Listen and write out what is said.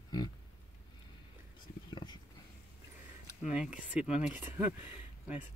Hm. Das geht nicht auf. Nee, sieht man nicht. Weiß.